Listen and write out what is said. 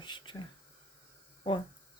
Ще. О.